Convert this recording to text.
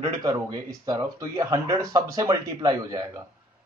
करोगे इस तरफ तो ये 100 सबसे मल्टीप्लाई हो जाएगा।